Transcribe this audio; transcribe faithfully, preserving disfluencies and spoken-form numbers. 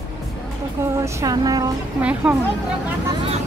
Toko Chanel Mehong.